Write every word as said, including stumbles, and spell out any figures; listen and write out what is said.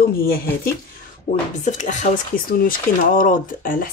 هي هذه. وبزاف الأخوات كيسولوني واش كاين عروض على.